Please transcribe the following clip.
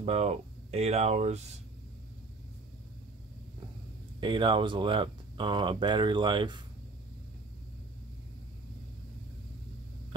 About 8 hours. 8 hours left. Battery life.